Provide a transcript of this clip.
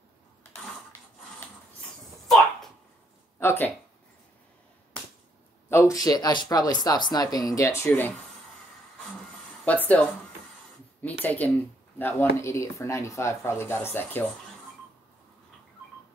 Fuck! Okay. Oh shit, I should probably stop sniping and get shooting. But still, me taking that one idiot for 95 probably got us that kill.